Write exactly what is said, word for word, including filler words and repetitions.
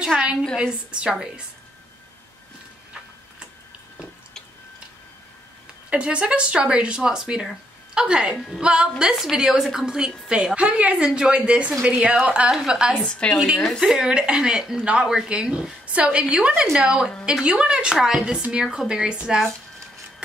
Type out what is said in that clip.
Trying is strawberries. It tastes like a strawberry, just a lot sweeter. Okay, well, this video is a complete fail. I hope you guys enjoyed this video of us eating food and it not working. So if you want to know, if you want to try this Miracle Berry stuff,